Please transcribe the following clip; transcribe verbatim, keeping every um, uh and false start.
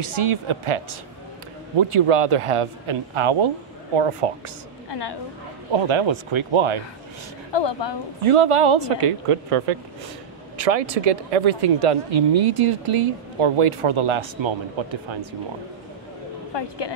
Receive a pet. Would you rather have an owl or a fox? An owl. Oh, that was quick. Why? I love owls. You love owls? Yeah. Okay, good, perfect. Try to get everything done immediately or wait for the last moment. What defines you more? Try to get